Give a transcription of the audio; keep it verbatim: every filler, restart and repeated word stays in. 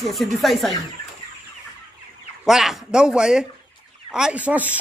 C'est de ça il s'agit. Voilà, donc vous voyez, ah, ils sont.